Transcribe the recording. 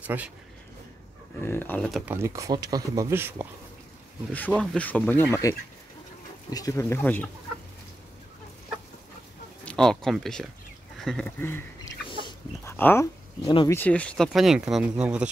Coś. Ale ta pani kwoczka chyba wyszła. Wyszła? Wyszła, bo nie ma jej. Jeśli pewnie chodzi. O, kąpie się. A mianowicie jeszcze ta panienka nam znowu zaczęła.